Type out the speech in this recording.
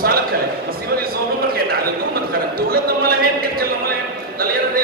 Tusaale kale, masiibadii Zoobe markay dhacday, gurmad qaran dowladda ma lahayn, cid kale ma lahayn, dhalinyarada.